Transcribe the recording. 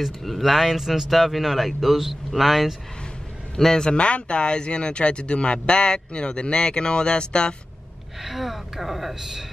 Lines and stuff, you know, like those lines. And then Samantha is gonna try to do my back, you know, the neck and all that stuff. Oh gosh.